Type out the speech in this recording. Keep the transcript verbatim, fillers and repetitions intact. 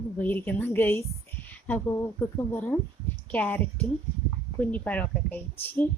പോയിരിക്കുന്നു ഗൈസ്. അപ്പോൾ കുക്കുംബറും ക്യാരറ്റും കുഞ്ഞിപ്പഴമൊക്കെ കഴിച്ച്.